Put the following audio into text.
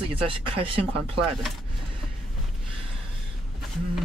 自己在开新款 Plaid。